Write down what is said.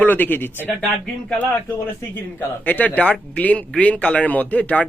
গুলো দেখিয়ে দিচ্ছি। এটা dark green colour, আর কেউ বলে sea green colour. এটা dark green green কালারের মধ্যে, ডার্ক।